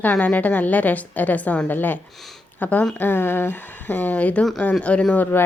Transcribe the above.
കാണാനായിട്ട് നല്ല രസമുണ്ടല്ലേ. അപ്പം ഇതും ഒരു 100 രൂപ.